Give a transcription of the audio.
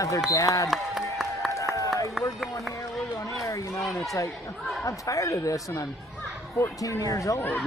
Their dad, we're going here, we're going here, you know, and it's like, I'm tired of this, and I'm 14 years old.